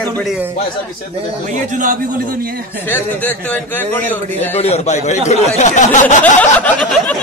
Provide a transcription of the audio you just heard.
भाई साहब की सेहत को देखते भैया जुलाब की गोली तो नहीं है। सेहत को देखते हुए इनको एक गोली और दी। एक गोली और भाई को एक गोली।